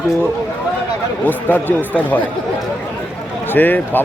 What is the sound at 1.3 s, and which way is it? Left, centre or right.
Speech, left.